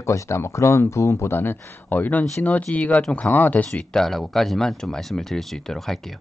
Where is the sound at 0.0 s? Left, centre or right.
Left.